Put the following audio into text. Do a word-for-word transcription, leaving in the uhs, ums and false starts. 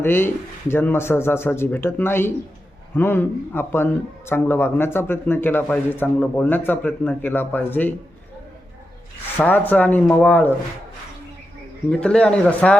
जन्म सहजासहजी भेटत नाही, म्हणून आपण चांगलं वागण्याचा प्रयत्न केला पाहिजे, चांगलं बोलण्याचा प्रयत्न केला पाहिजे. साच आणि मवाळ, मितले आणि रसाळ.